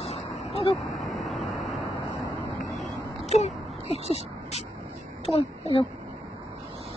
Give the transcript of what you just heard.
There you go. Come on. Hey, sis. Come on. There you go.